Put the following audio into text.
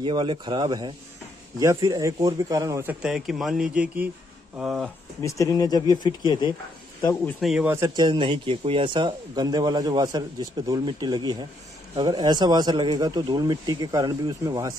ये वाले ख़राब है। या फिर एक और भी कारण हो सकता है कि मान लीजिए कि मिस्त्री ने जब ये फिट किए थे तब उसने ये वाशर चेंज नहीं किए, कोई ऐसा गंदे वाला जो वाशर जिस पे धूल मिट्टी लगी है, अगर ऐसा वाशर लगेगा तो धूल मिट्टी के कारण भी उसमें वहाँ।